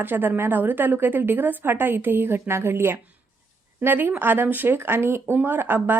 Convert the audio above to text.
दरम्यान राहुरी तालुक्यातील डिग्रस फाटा इथे ही घटना घडली आहे. नदीम आदम शेख आणि उमर अब्बास.